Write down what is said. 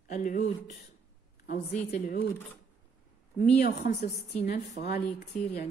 العود أو زيت العود 165,000، غالي كتير يعني.